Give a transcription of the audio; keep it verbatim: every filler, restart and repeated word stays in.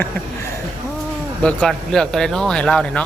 เบิ่งก่อนเลือกตัวใดเนาะให้เราเนี่ยเนาะ